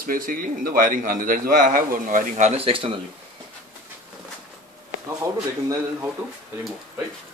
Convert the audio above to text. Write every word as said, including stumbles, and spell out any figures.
Basically in the wiring harness. That is why I have one wiring harness externally. Now how to recognize and how to remove, right?